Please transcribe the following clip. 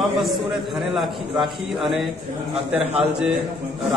તમામ વસ્તુઓને ધ્યાને રાખી અને અત્યારે હાલ જે